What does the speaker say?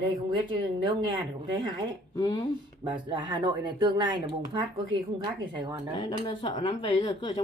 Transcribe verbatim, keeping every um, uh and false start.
Đây không biết chứ nếu nghe thì cũng thấy hãi đấy. Ừ. Bảo là Hà Nội này tương lai là bùng phát có khi không khác thì Sài Gòn đâu. Đấy, đâm ra sợ lắm, về giờ cứ ở trong.